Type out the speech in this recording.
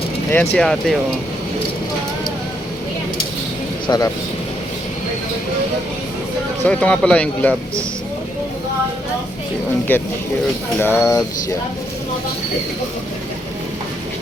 Ayan si ate, oh. Sarap. So ito nga pala yung gloves. Yung get here gloves, yan.